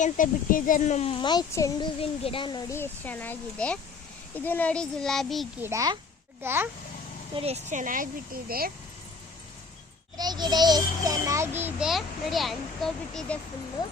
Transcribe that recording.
ಅಂತ ಬಿಟ್ಟಿದ್ದಾರೆ ನಮ್ಮ ಈ ಚೆಂಡು ಹೂವಿನ ಗಿಡ ನೋಡಿ ಎಷ್ಟು ಚೆನ್ನಾಗಿದೆ. ಇದು ನೋಡಿ ಗುಲಾಬಿ ಗಿಡ ನೋಡಿ ಎಷ್ಟು ಚೆನ್ನಾಗಿ ಬಿಟ್ಟಿದೆ. ಗಿಡ ಎಷ್ಟು ಚೆನ್ನಾಗಿದೆ ನೋಡಿ, ಅಂಟ್ಕೊಬಿಟ್ಟಿದೆ ಫುಲ್ಲು.